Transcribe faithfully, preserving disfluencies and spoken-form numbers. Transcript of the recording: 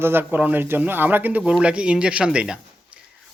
তাজাকরণের জন্য আমরা কিন্তু গরুলাকে ইনজেকশন দেই না।